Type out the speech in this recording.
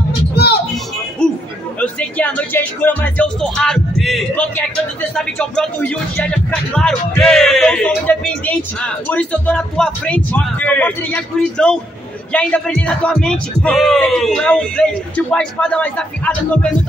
Eu sei que a noite é escura, mas eu sou raro. Qualquer canto você sabe que eu broto e o dia já fica claro. Eu sou um sol independente, por isso eu tô na tua frente. Eu mostrei a escuridão e ainda brilhei na tua mente. Sei que tu é um blade, tipo a espada mais afiada, tô vendo.